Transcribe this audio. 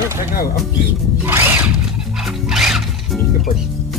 Kijk nou, achter je. Niet kapot.